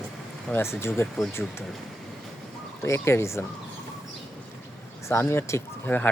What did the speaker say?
হয়ে আছে যুগের পর যুগ ধরে। তো একই রিজন। আমিও ঠিকভাবে।